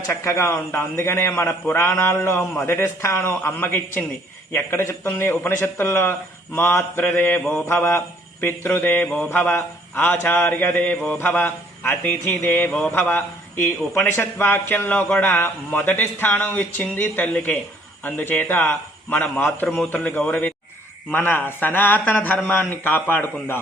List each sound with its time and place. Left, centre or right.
0.1 s a man's voice: left